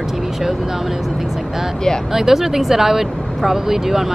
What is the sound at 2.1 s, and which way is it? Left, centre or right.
Speech, centre.